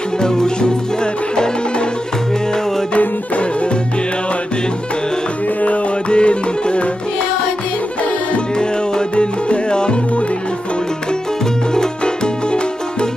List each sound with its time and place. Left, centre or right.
0.2 s music: left
6.0 s music: left
9.1 s music: left